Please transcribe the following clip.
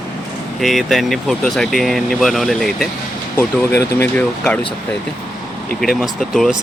हे त्यांनी फोटोसाठी यांनी बनवलेलं आहे इथे. फोटो वगैरे तुम्ही काढू शकता इथे. इकडे मस्त तुळस.